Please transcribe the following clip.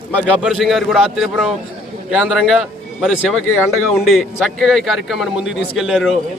మా గబ్బర్ సింగ్ గారు కూడా ఆత్రేయపురం కేంద్రంగా మరి శివకి అండగా ఉండి చక్కగా ఈ కార్యక్రమాన్ని ముందుకు తీసుకెళ్లారు.